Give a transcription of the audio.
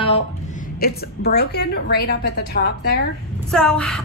It's broken right up at the top there. So